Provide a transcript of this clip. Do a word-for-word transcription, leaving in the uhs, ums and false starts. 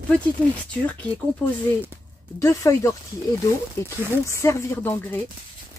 Petite mixture qui est composée de feuilles d'ortie et d'eau et qui vont servir d'engrais.